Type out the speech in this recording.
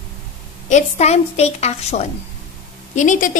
It's time to take action. You need to